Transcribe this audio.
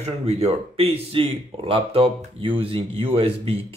With your PC or laptop using USB.